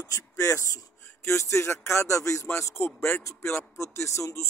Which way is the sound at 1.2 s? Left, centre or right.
Left.